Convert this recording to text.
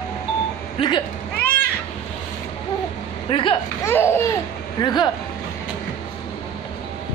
Rwgw. Rwgw. Rwgw.